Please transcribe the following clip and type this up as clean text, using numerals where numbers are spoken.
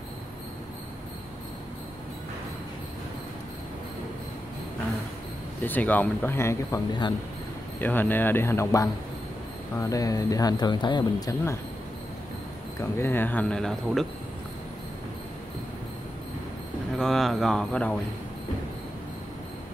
Thì Sài Gòn mình có hai cái phần địa hình. Địa hình này là địa hình đồng bằng. Đây là địa hình thường thấy ở Bình Chánh nè. Còn cái địa hình này là Thủ Đức. Nó có gò có đồi.